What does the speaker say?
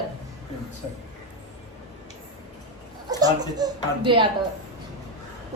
चल. हात दे, हात. दे आता.